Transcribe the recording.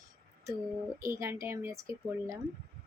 তো এই গানটাই আমি আজকে করলাম।